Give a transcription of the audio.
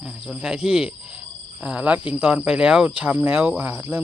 ส่วนใครที่ รับกิ่งตอนไปแล้วชำแล้วเริ่ม